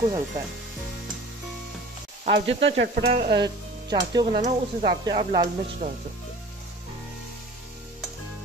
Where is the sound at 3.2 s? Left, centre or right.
Centre.